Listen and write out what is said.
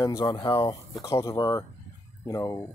Depends on how the cultivar, you know,